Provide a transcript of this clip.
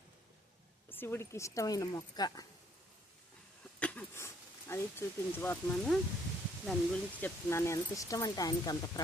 శివుడికి ఇష్టమైన మొక్క అది చూపించబోతున్నాను. దాని గురించి చెప్తున్నాను. ఎంత ఇష్టం అంటే ఆయనకి అంత.